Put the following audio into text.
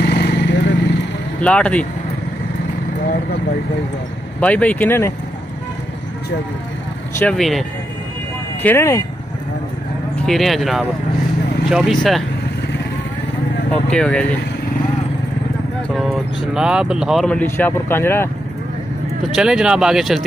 लाट दी? 22 22। किन्ने ने? 24 ने। खीरे ने? खीरे हैं जनाब, 24 है। ओके हो गया जी। तो जनाब लाहौर मंडी शाहपुर कांजरा। तो चलें जनाब आगे चलते।